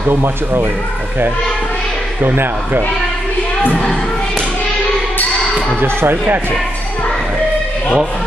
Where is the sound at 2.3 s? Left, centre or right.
Right.